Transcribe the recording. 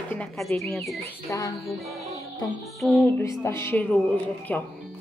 Aqui na cadeirinha do Gustavo. Então, tudo está cheiroso aqui, ó.